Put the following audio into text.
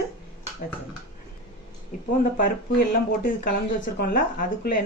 வச்சிடணும். இப்போ இந்த பருப்பு எல்லாம் போட்டு கலந்து வச்சுருக்கோம்ல, அதுக்குள்ளே.